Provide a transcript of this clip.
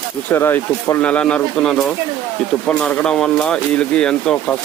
చూసారా ఈ తుప్పలను ఎలా నరుకుతున్నారో. ఈ తుప్పలు నరకడం వల్ల వీళ్ళకి ఎంతో కష్టం.